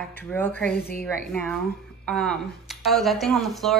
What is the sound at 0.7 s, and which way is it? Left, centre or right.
Speech, left.